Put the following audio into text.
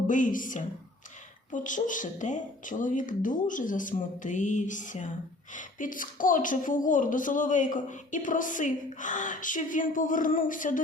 Бився. Почувши те, чоловік дуже засмутився. Підскочив угору до соловейка і просив, щоб він повернувся до